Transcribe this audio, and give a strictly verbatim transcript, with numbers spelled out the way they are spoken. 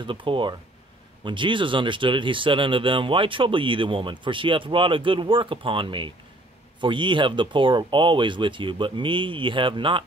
To the poor. When Jesus understood it, he said unto them, Why trouble ye the woman? For she hath wrought a good work upon me. For ye have the poor always with you, but me ye have not.